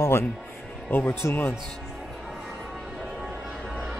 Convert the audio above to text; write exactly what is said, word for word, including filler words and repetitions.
In over two months.